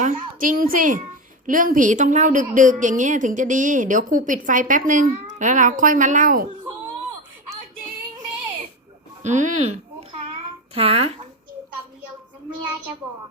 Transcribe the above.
จริงสิ เรื่องผีต้องเล่าดึกๆ อย่างเงี้ยถึงจะดี เดี๋ยวครูปิดไฟแป๊บนึง แล้วเราค่อยมาเล่า ครูเอาจริงดิ อืม ครูคะ ค่ะ ตำเดียวจะไม่อยากจะบอก